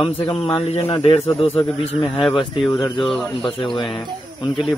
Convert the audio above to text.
कम से कम मान लीजिए ना 150-200 के बीच में है बस्ती उधर जो बसे हुए हैं, उनके लिए।